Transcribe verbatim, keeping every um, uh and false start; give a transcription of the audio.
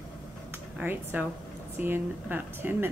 All right, so see you in about ten minutes.